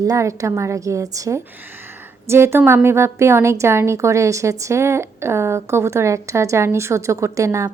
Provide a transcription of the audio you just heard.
আরেকটা মারা গিয়েছে। যেহেতু মাম্মি বাপ্পি অনেক জার্নি করে এসেছে, কবুতর একটা জার্নি সহ্য করতে না।